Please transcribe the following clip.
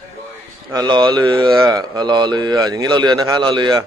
รอเรือรอเรือ อย่างนี้รอเรือนะคะรอเรือ